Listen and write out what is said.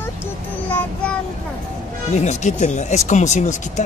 Quiten las llantas. Ni nos quiten es como si nos quitaran.